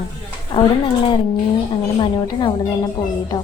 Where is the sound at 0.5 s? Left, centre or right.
Centre.